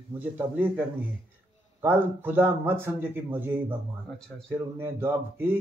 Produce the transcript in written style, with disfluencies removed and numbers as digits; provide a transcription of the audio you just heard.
मुझे तबलीग करनी है, कल खुदा मत समझे कि मुझे ही भगवान। अच्छा। फिर उन्होंने दुआ की।